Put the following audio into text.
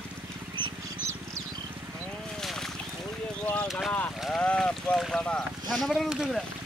হ্যাঁ, বোয়াল দাঁড়া। হ্যাঁ, বোয়াল দাঁড়া। হ্যাঁ, নাম্বারটা উঠে।